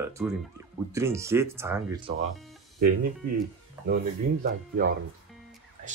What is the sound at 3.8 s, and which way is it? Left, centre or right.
Speech, right.